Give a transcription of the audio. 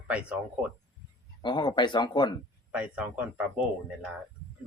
ไปสองคน อ๋อ เฮาก็ไปสองคน ไปสองคน ป้าโบนี่ล่ะ